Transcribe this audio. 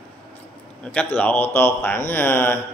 Cách lộ ô tô khoảng.